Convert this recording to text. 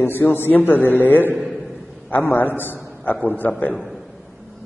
Intención siempre de leer a Marx a contrapelo.